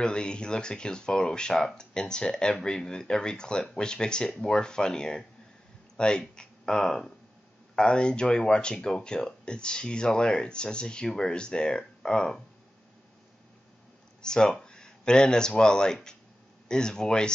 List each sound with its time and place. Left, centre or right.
0.0 s speech: left
14.2 s speech: centre